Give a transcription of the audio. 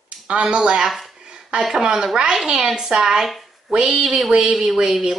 on the left. I come on the right-hand side, wavy, wavy, wavy.